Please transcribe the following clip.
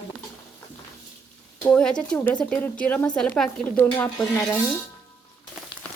पोह्याच्या चिवड्यासाठी रुचिरा मसाला पाकिट 2 वापरणार आहे.